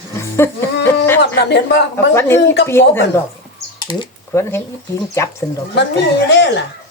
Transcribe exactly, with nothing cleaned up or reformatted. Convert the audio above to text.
อืมงวดนั้นเห็นบ่มัน ฝันเห็น อึ้งกับ อีปิง กบ ซั่นดอกฝันเห็นอีปิงจับซั่นดอก มันมีเด้ล่ะ